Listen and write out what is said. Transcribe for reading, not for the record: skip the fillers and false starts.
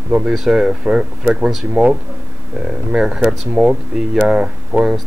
Donde dice Frequency Mode, Megahertz Mode, y ya pueden.